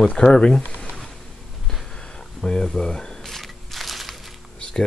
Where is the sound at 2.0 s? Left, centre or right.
Centre.